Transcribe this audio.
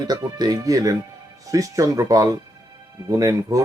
করতে এগিয়ে এলেন শ্রীশচন্দ্র পাল, গুণেন ঘোষ।